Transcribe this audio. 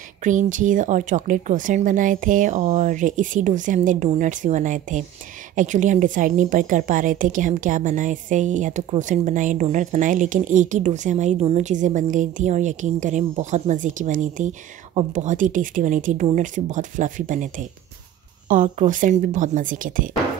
Cream cheese और chocolate croissant बनाए थे और इसी डो से हमने डोनट्स भी बनाए थे। एक्चुअली हम डिसाइड नहीं कर पा रहे थे कि हम क्या बनाएं इससे, या तो क्रोसेंट बनाएं या डोनट्स बनाएं, लेकिन एक ही डो से हमारी दोनों चीज़ें बन गई थी और यकीन करें बहुत मज़े की बनी थी और बहुत ही टेस्टी बनी थी। डोनट्स भी बहुत फ्लफ़ी बने थे और क्रोसेंट भी बहुत मज़े के थे।